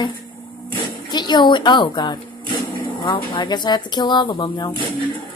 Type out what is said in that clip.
Get your... Oh, God. Well, I guess I have to kill all of them now.